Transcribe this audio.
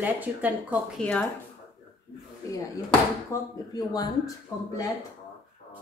You can cook here. Yeah, you can cook if you want, complete.